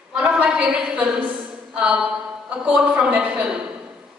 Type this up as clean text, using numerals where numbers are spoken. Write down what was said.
One of my favorite films, a quote from that film.